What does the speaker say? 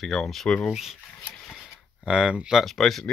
To go on swivels, and that's basically